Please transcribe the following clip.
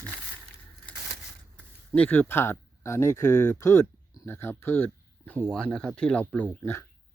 นี่คือผัดนี่คือพืชนะครับ พืชหัวนะครับที่เราปลูกนะ